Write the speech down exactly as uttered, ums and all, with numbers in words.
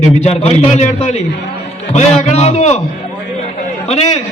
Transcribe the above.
વિચાર કરી લો. અડતાલીસ અડતાલીસ. ભાઈ, આગળ આવજો અને.